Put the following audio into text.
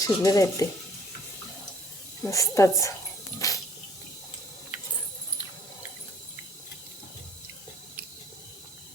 शिजलेले आहेत ते मस्तच.